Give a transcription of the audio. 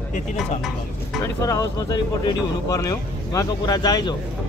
त्यति नै छ हाम्रो। 24 आवर्समा चाहिँ रिपोर्ट रेडी हुनुपर्ने हो। उहाँको कुरा जायज हो।